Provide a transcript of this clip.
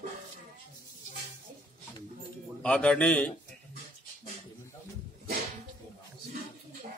आदरणीय।